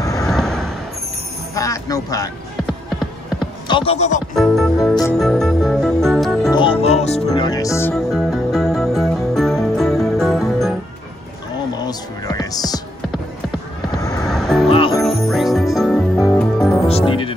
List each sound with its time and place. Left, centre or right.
0.0 s vehicle: centre
0.3 s vehicle: centre
1.5 s a man's voice: centre
3.6 s speech: centre
5.1 s music: centre
6.5 s music: centre
7.2 s speech: centre
7.9 s music: centre
11.7 s music: centre
14.2 s music: centre
14.7 s music: centre
15.0 s jingle bell: centre
15.7 s music: centre
16.8 s music: left